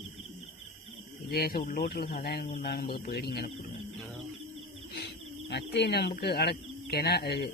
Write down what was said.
ഇത് ലേശം ഉള്ളോട്ടുള്ള സ്ഥലം കൊണ്ടാണ് നമുക്ക് പേടി ഇങ്ങനെ കൂടുന്നത്. മറ്റേ നമുക്ക് അവിടെ.